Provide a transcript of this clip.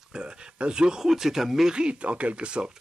Un zechut, c'est un mérite en quelque sorte.